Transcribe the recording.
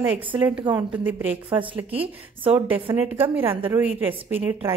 ఎక్సలెంట్గా ఉంటుంది బ్రేక్ఫాస్ట్లకి. సో డెఫినెట్గా మీరు అందరూ ఈ రెసిపీని ట్రై